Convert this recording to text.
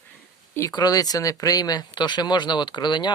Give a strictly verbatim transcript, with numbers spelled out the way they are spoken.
І кролиця не прийме, то ще можна от кроленя.